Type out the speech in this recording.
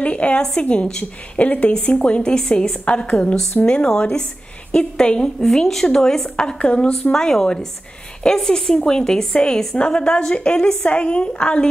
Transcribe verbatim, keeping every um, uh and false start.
É a seguinte: ele tem cinquenta e seis arcanos menores e tem vinte e dois arcanos maiores. Esses cinquenta e seis, na verdade, eles seguem ali.